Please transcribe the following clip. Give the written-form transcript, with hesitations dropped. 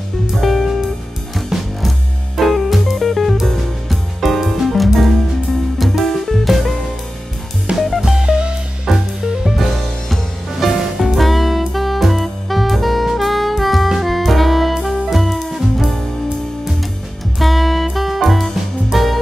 (no speech)